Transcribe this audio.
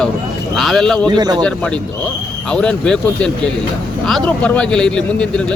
ಅವರು ನಾವೆಲ್ಲ ಹೋಗಿ ಪ್ರೆಷರ್ ಮಾಡಿದ್ದು, ಅವ್ರೇನು ಬೇಕು ಅಂತ ಏನು ಕೇಳಿಲ್ಲ. ಆದರೂ ಪರವಾಗಿಲ್ಲ, ಇರಲಿ, ಮುಂದಿನ ದಿನಗಳಲ್ಲಿ.